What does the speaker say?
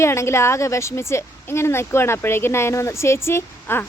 ആണെങ്കിൽ ആകെ വിഷമിച്ച് ഇങ്ങനെ നിൽക്കുവാണ്. അപ്പോഴേക്കും നയന വന്നു, ചേച്ചി ആ.